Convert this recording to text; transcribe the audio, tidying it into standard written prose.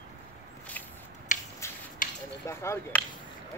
And then back out again.